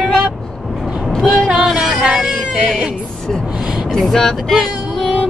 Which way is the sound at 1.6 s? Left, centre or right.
Centre.